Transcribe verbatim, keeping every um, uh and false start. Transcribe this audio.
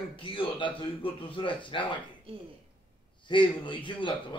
企業だということすら知らんわけ。ええ。政府の一部だと。